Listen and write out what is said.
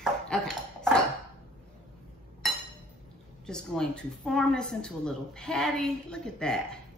Okay, so just going to form this into a little patty. Look at that.